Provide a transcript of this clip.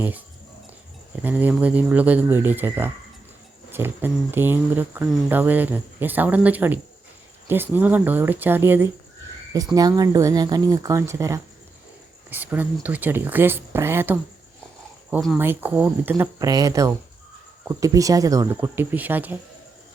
ഏതായാലും നമുക്ക് ഇതിനുള്ളൊക്കെ ഇതും വെടി വെച്ചേക്കാം. ചിലപ്പോൾ എന്തെങ്കിലുമൊക്കെ ഉണ്ടാവുമായിരുന്നു. യെസ്, അവിടെ എന്തോ ചാടി. യെസ്, നിങ്ങൾ കണ്ടോ എവിടെ ചാടിയത്? യെസ്, ഞാൻ കണ്ടു. ഞാൻ നിങ്ങൾക്ക് കാണിച്ചു തരാം. യെസ്, ഇവിടെ എന്തോ ചാടി. യെസ്, പ്രേതം. ഓ my God, ഇതെന്താ പ്രേതമോ? കുട്ടി പിശാച്. അതുകൊണ്ട് കുട്ടി പിശാച.